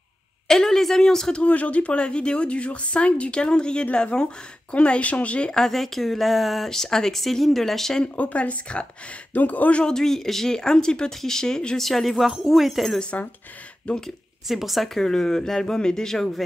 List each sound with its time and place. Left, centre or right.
0.5 s a sound: centre
1.4 s speech: left
5.6 s speech: centre
8.2 s speech: left
9.8 s speech: centre
13.8 s speech: centre
14.5 s speech: centre
15.0 s speech: centre